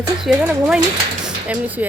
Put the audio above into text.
শুয়ে না, ঘুমাইনি, এমনি শুয়ে।